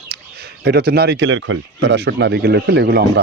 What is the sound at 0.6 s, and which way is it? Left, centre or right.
Speech, right.